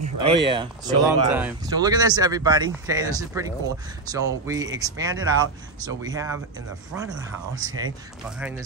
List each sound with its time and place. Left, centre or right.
0.2 s speech: centre